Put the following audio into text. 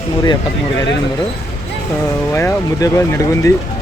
373 ಗಾಡಿ number, via Muddebihal, Nidagundi.